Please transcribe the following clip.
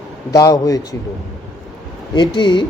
দাহ হয়েছিল। এটি।